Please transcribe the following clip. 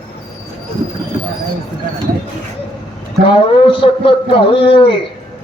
काय होऊ शकत काही.